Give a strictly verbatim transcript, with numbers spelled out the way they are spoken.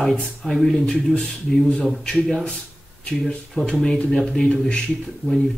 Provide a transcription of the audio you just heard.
I will introduce the use of triggers, triggers to automate the update of the sheet when you